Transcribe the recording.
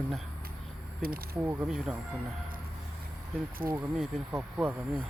นะ เป็นคู่ก็มีพี่น้องพุ่นนะ เป็นคู่ก็มีเป็นครอบครัวก็มี